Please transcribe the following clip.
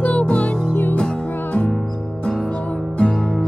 The one you cry for.